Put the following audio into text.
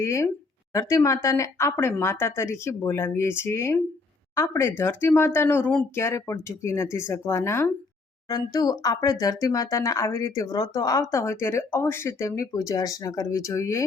ધરતી માતાને આપણે માતા તરીકે બોલાવીએ છીએ. આપણે ધરતી માતાનું ઋણ ક્યારે પણ ચૂકી નથી શકવાના, પરંતુ આપણે ધરતી માતાના આવી રીતે વ્રતો આવતા હોય ત્યારે અવશ્ય તેમની પૂજા અર્ચના કરવી જોઈએ.